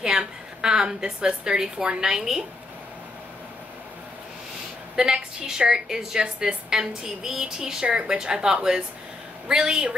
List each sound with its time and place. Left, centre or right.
0.0 s a woman's voice: centre
4.9 s a woman's voice: centre